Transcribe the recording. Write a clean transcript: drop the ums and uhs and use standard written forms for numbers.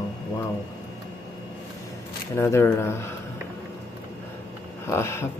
Wow. Another half.